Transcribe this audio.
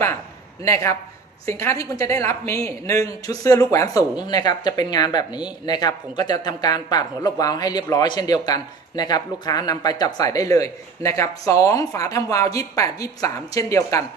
บาทนะครับ สินค้าที่คุณจะได้รับมี 1 ชุดเสื้อลูกแหวนสูงนะครับ จะเป็นงานแบบนี้นะครับ ผมก็จะทำการปาดหัวหลบวาล์วให้เรียบร้อยเช่นเดียวกันนะครับ ลูกค้านำไปจับใส่ได้เลยนะครับ2ฝาทำวาล์ว28 23 เช่นเดียวกัน